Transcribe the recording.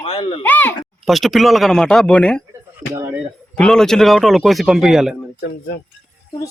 First పిల్లలకి అనమాట బోని. పిల్లలు వచ్చిండ్రు కాబట్టి వాళ్ళు కోసి పంపించాలి.